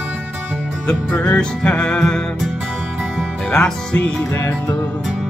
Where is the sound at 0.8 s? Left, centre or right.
Centre.